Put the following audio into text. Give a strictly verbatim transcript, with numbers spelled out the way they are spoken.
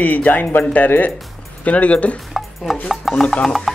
Join பண்ணிட்டாரு. பின்னாடி காட்டு, ஒன்று காணும்.